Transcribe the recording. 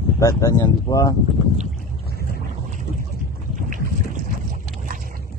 Aspetta, andiamo di qua.